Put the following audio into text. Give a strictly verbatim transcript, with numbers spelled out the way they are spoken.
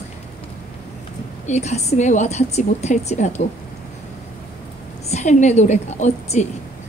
이 가슴에 와 닿지 못할지라도 삶의 노래가 어찌.